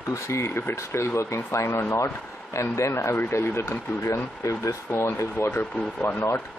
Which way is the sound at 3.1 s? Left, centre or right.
Left.